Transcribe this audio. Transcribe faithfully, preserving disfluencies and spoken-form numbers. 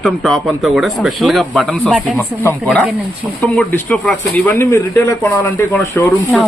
మొత్తం టాప్ అంతా కూడా స్పెషల్ గా బటన్స్ వస్తాయి. మొత్తం Buttons మీకు కూడా దగ్గర నుంచి. మొత్తం కూడా డిజిటల్ ఫ్రాక్స్. ఇవన్నీ మీరు రిటైల్ కొనాలంటే కొన షోరూమ్స్.